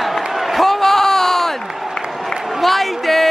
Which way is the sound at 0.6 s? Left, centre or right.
Centre.